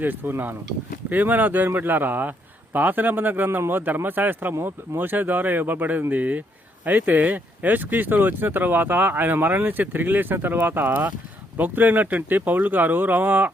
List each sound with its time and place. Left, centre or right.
0.0 s speech: right